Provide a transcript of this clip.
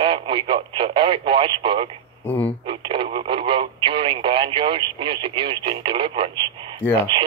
We got Eric Weissberg, who wrote Dueling Banjos, music used in Deliverance. Yeah. That's